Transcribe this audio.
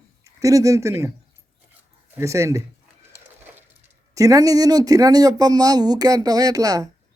తిను తిను తిను, ఇంకా వేసేయండి. తినని తిను, తినని చెప్పమ్మా, ఊకే అంటావా ఎట్లా?